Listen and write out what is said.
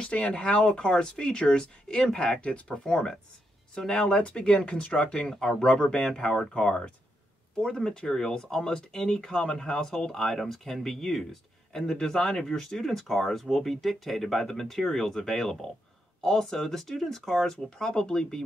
Understand how a car's features impact its performance. So now let's begin constructing our rubberband powered cars. For the materials, almost any common household items can be used, and the design of your students' cars will be dictated by the materials available. Also, the students' cars will probably be